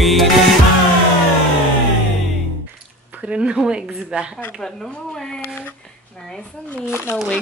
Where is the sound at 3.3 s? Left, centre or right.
Centre.